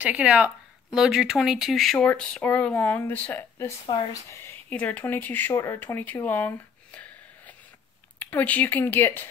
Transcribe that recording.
Take it out, load your 22 shorts or long. This fires either a 22 short or a 22 long, which you can get.